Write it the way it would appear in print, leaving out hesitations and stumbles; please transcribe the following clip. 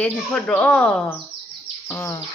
Hne phawt rawh aw. Aw.